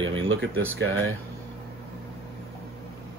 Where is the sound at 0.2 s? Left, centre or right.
Right.